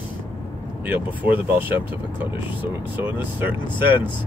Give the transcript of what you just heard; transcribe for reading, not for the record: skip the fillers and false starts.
You know, before the Baal Shem Tov HaKadosh. So in a certain sense,